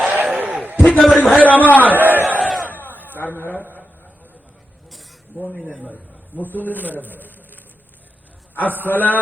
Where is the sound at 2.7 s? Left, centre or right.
Left.